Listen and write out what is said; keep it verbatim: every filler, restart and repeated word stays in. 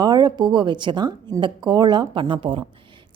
வாழைப்பூவை வச்சு தான் இந்த கோலா பண்ண போகிறோம்.